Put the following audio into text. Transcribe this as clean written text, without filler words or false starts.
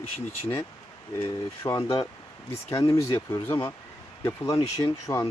İşin içine. Şu anda biz kendimiz yapıyoruz ama yapılan işin şu anda.